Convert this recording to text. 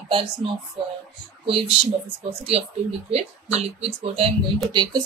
Comparison of coefficient of viscosity of two liquids. The liquids what I am going to take is